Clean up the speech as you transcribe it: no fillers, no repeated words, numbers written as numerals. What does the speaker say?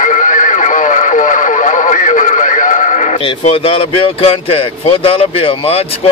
Good night, too, Mod Squad, $4 bill is back out. Hey, $4 bill contact, $4 bill, Mod Squad.